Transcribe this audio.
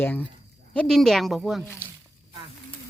ง เห็ดดินแดงบ่พวง